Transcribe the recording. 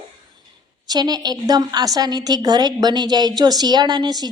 છે ને એકદમ આસાનીથી ઘરે જ બની જાય. જો શિયાળાની.